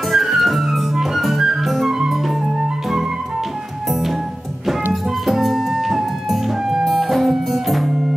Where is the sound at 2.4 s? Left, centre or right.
Centre.